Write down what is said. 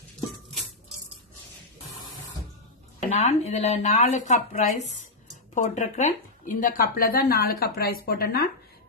நான் இதுல 4 cup rice போட்டிருக்கிறேன். இந்த கப்ல தான் 4 கப் ரைஸ் போட்டேன்னா.